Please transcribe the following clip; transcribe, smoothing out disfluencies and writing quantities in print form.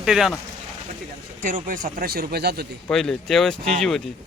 ते द्या ना. रुपये 1700 रुपये जात होते. पहिले त्यावेळेस तीजी होती.